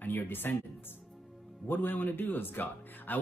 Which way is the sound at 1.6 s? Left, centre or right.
Left.